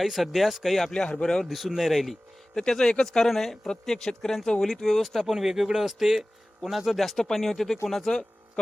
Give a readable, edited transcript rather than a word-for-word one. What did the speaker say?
काही सध्यास काही आपल्या हरभऱ्यावर दिसून नाही राहिली. तर त्याचं एकच कारण आहे, प्रत्येक शेतकऱ्यांचं वलीत व्यवस्थापन वेगवेगळं असते. कोणाचं जास्त पाणी होते तर कोणाचं.